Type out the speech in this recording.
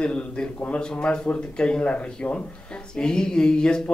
Del comercio más fuerte que hay en la región. Y es por